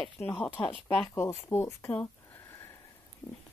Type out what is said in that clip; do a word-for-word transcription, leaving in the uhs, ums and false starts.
A hot hatchback or sports car.